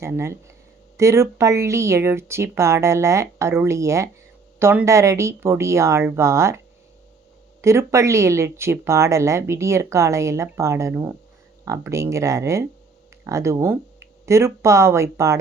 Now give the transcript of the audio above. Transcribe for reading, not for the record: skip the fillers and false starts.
Channel. திருப்பள்ளி எழுச்சி பாடலை அருளிய தொண்டரடி பொடியாழ்வார் திருப்பள்ளி எழுச்சி பாடலை விடியற்காலையில் பாடணும் அப்படிங்கிறாரு. அதுவும் திருப்பாவை பாடல்.